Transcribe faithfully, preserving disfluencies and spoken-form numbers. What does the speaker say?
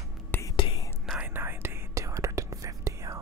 D T nine ninety two hundred fifty.